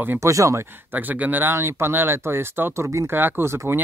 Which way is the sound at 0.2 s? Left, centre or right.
Right.